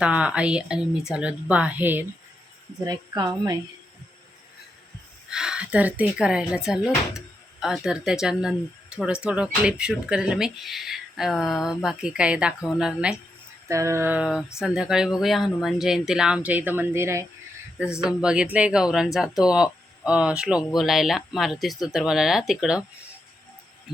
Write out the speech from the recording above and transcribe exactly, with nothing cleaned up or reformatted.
आता आई आणि मी चाललो बाहेर, जरा एक काम आहे तर ते करायला चाललो. तर त्याच्यानंतर थोडंच थोडं क्लिप शूट करेल मी, बाकी काही दाखवणार नाही. तर संध्याकाळी बघूया हनुमान जयंतीला आमच्या इथं मंदिर आहे, जसं तुम्ही बघितलं आहे गौरांचा तो श्लोक बोलायला, मारुती स्तोत्र बोलायला तिकडं.